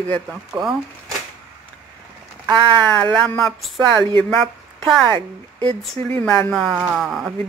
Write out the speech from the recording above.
Rèt ankò. Ah, la m ap salye, m ap tag Edsulima nan.